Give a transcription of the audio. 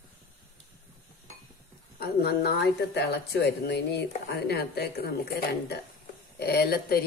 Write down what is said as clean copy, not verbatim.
അത് നന്നായിട്ട് തിളച്ചു വരുന്നു. ഇനി അതിനകത്തേക്ക് നമുക്ക് 2 ഏലത്തരി.